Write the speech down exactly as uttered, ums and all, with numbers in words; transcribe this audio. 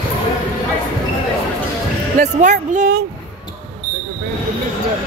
Let's work, Blue.